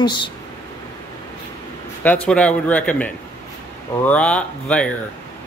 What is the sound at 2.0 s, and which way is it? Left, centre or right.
Speech, centre.